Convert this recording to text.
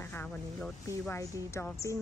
นะคะ วันนี้รถ BYD Dolphin.